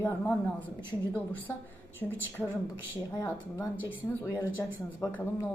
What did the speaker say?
Uyarmam lazım. Üçüncü de olursa çünkü çıkarırım bu kişiyi hayatımdan diyeceksiniz, uyaracaksınız. Bakalım ne